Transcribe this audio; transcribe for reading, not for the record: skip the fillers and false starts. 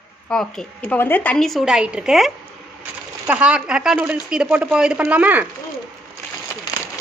Okay, இப்போ வந்து தண்ணி சூடாயிட்டு இருக்கு. இப்போ ஹக்கா நூடுல்ஸ்க்கு இதை போட்டு இது பண்ணலாமா?